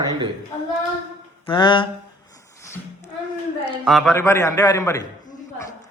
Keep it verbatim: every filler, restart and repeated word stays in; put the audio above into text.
പണിയുണ്ട്. ഏ ആ, പറ പറ, എന്റെ കാര്യം പറ.